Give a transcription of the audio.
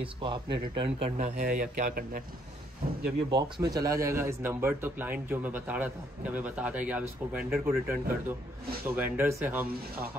इसको आपने रिटर्न करना है या क्या करना है। जब ये बॉक्स में चला जाएगा इस नंबर, तो क्लाइंट जो मैं बता रहा था कि हमें बताता है कि आप इसको वेंडर को रिटर्न कर दो, तो वेंडर से हम